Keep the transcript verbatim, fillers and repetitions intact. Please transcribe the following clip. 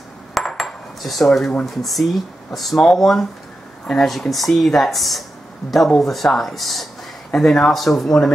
Just so everyone can see, a small one, and as you can see, that's double the size. And then I also want to